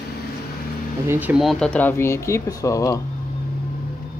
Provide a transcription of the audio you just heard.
A gente monta a travinha aqui, pessoal, ó.